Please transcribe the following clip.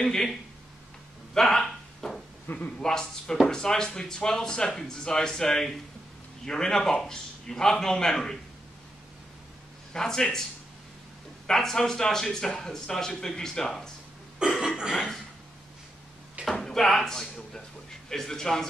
Thingy. That lasts for precisely 12 seconds as I say, you're in a box, you have no memory. That's it. That's how Starship Thingy starts. Right? That is the